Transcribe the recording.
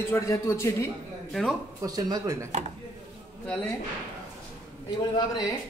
Ward ଯେହେତୁ ଅଛି ଏଠି, ତେଣୁ କ୍ୱେଶ୍ଚନ୍ ମାର୍କ ରହିଲା। ତାହେଲେ ଏଇଭଳି ଭାବରେ।